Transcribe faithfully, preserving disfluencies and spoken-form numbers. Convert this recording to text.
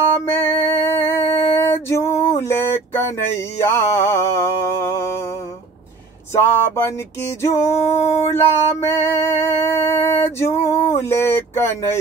में झूले कन्हैया, सावन की झूला में झूले कन्हैया।